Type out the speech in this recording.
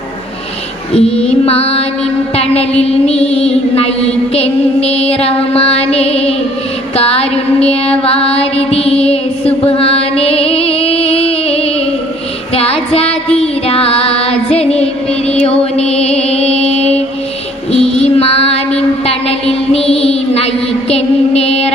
ഈമാനിൻ തണലിൽ നീ നയിക്കെന്നെ റഹ്മാനേ, കാരുണ്യവാരിധിയെ സുബ്ഹാനേ, രാജാതിരാജനെ പെരിയോനേ. ഈമാനിൻ തണലിൽ നീ നയിക്കെന്നെ.